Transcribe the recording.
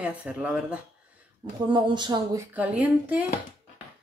Voy a hacer, la verdad. A lo mejor me hago un sándwich caliente.